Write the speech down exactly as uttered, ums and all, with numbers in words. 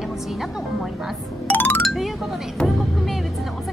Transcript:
てほしいなと思います。ということで、フーコック名物のお酒。